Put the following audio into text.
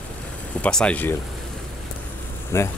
O passageiro, né?